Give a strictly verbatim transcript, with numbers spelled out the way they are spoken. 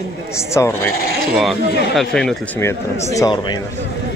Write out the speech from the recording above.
ستة وأربعين تبارك الله، ألفين وثلاثمية درهم، ستة وأربعين ألف.